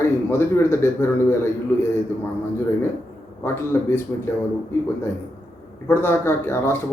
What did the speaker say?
కానీ మొదటి విడత 72,000 ఇళ్ళు ఏదైతే మంజూరైనాయో వాటిల్లో బేస్మెంట్ లెవెల్ ఇవి కొంత అయినాయి. ఇప్పటిదాకా రాష్ట్ర.